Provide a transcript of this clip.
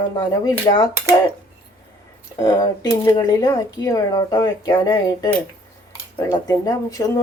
നനവില്ലാത്ത ടിന്നുകളിലാക്കി വേണം കേട്ടോ വെക്കാനായിട്ട്. വെള്ളത്തിന്റെ അംശമൊന്നും.